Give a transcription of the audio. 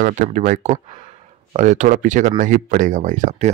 करते हैं अपनी बाइक को, और थोड़ा पीछे करना ही पड़ेगा भाई साहब, ठीक है।